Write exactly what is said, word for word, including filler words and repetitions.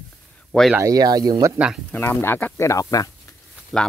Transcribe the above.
Quay lại vườn mít nè, Nam đã cắt cái đọt nè. Làm.